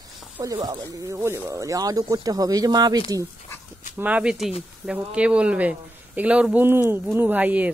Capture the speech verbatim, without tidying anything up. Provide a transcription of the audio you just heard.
ওলে বাবালে, ওলে বাবালে, আদর করতে হবে। এই যে মা বেটি, মা বেটি, দেখো কে বলবে, এগুলো ওর বুনু, বুনু ভাইয়ের।